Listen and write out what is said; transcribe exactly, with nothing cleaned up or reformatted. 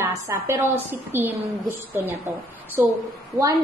Lasa. Pero si Tim gusto niya to. So, one.